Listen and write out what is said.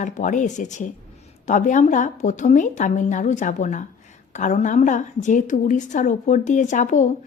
পরে এসেছে। তবে আমরা প্রথমেই তামিলনাড়ু যাব না, কারণ আমরা যেহেতু উড়িষ্যার ওপর দিয়ে যাব।